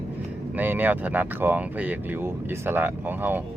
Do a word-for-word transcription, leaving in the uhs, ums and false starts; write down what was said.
ในแนวถนัดของพระเอกหลิวอิสระของเฮา